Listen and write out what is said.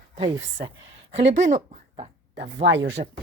Та і все. Хлібину. Так, давай уже.